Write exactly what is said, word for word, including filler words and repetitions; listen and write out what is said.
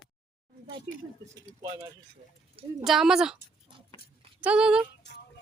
যাও মা, যাও যাও যাও যাও।